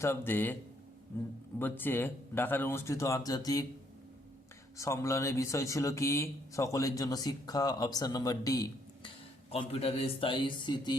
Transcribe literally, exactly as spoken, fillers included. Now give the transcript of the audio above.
খ্রিস্টাব্দে হচ্ছে ডাকারে অনুষ্ঠিত আন্তর্জাতিক সম্মেলনের বিষয় ছিল কি? সকলের জন্য শিক্ষা, option number D. কম্পিউটারের স্থায়ী স্মৃতি।